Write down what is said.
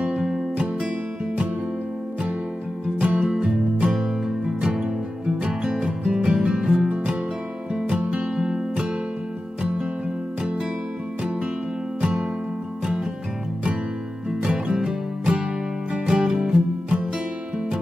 (no speech)